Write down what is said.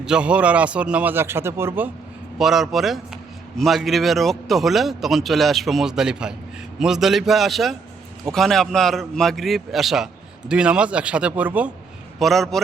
জোহর আর আসর নামাজ একসাথে পড়ব। পড়ার পরে মাগরিবের রক্ত হলে তখন চলে আসবো মুজদালিফায়। মুজদালিফায় আসা ওখানে আপনার মাগরিব এশা দুই নামাজ একসাথে পড়ব। পড়ার পরে।